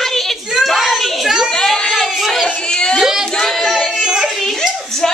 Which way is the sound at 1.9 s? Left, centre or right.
Centre.